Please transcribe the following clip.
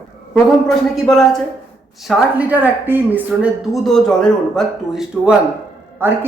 প্রথম প্রশ্নে কি বলা আছে? 60 লিটার একটি মিশ্রণে দুধ ও জলের অনুপাত 2:1। আর কি?